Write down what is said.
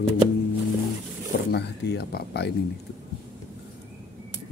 Belum pernah di apa-apain ini tuh.